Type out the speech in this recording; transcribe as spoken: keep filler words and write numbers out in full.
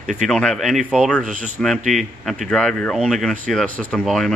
If you don't have any folders, it's just an empty, empty drive, you're only gonna see that system volume.